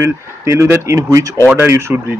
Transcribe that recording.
Will tell you that in which order you should read.